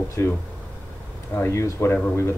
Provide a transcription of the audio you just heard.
To use whatever we would.